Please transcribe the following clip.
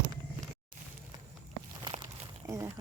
এই দেখো।